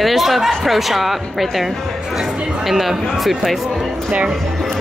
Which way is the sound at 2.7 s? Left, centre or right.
Centre.